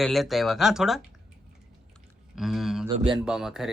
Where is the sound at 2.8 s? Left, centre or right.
Centre.